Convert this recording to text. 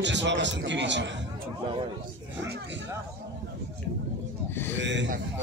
Czesława Sienkiewicza.